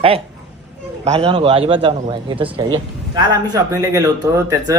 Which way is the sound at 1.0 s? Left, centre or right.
Right.